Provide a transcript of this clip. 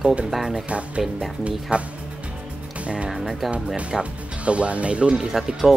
กันบ้างนะครับ เป็นแบบนี้ครับ นั่นก็เหมือนกับตัวในรุ่น Izatico